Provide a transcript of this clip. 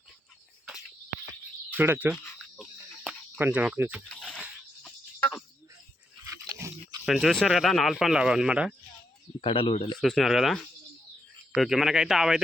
చూడొచ్చు. కొంచెం ఒక నిమిషం. కొంచెం చూసినారు కదా, నాలుగు పనులు అవి అనమాట. కడలు. చూసినారు కదా. ఓకే, మనకైతే ఆవైతే.